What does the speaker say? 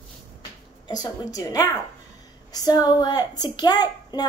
That's what we do now. So to get now.